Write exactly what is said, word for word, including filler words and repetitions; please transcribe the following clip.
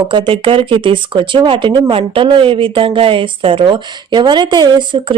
ఒక దగ్గరికి తీసుకొచ్చి వాటిని మంటలో ఏ విధంగా వేస్తారో, ఎవరైతే యేసు.